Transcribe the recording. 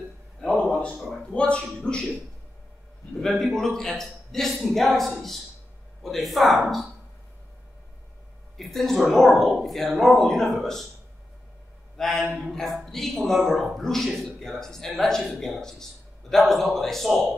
Another one is coming towards you, blueshifted. But when people looked at distant galaxies, what they found, if things were normal, if you had a normal universe, then you would have an equal number of blue-shifted galaxies and red-shifted galaxies. But that was not what they saw.